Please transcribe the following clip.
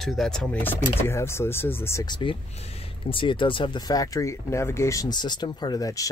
That's how many speeds you have, so this is the 6-speed. You can see it does have the factory navigation system, part of that